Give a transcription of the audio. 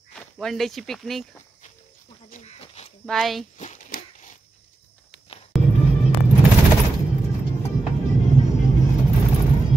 One डेची picnic. Bye.